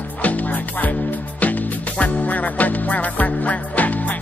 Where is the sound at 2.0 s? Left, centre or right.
Left.